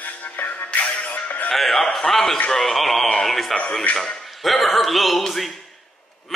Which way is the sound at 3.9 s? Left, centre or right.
Left.